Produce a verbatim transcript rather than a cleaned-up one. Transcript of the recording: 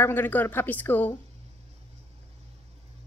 I'm gonna go to puppy school.